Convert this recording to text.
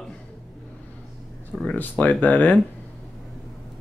So we're going to slide that in.